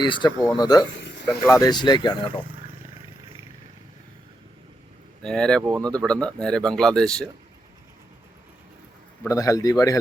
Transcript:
East പോകുന്നത് ബംഗ്ലാദേശിലേക്കാണ് കേട്ടോ. നേരെ പോകുന്നത് ഇവിടുന്ന് നേരെ ബംഗ്ലാദേശ്, ഇവിടുന്ന് ഹൽദിബാടി.